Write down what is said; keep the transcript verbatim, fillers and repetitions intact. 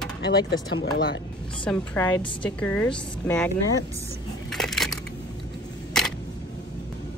I like this tumbler a lot. Some pride stickers, magnets.